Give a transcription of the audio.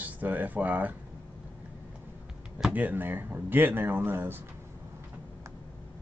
Just FYI. They're getting there. We're getting there on those.